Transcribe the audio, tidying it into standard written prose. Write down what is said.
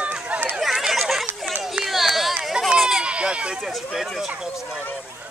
You are. Guys, pay attention, pay attention.